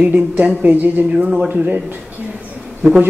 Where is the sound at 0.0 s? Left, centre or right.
Right.